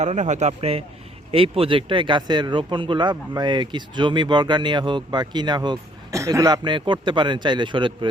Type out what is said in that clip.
কারণে হয়তো আপনি এই প্রজেক্টে গাছের রোপণগুলা কিছু জমি বর্গা নিয়ে হোক বা কিনা হোক, এগুলো আপনি করতে পারেন চাইলে শরীয়তপুরে।